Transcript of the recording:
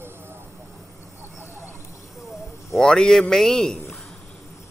What do you mean?